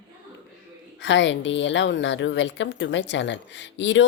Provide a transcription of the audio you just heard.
Hi అండి, ఎలా ఉన్నారు? Welcome to my channel. ఈరోజు.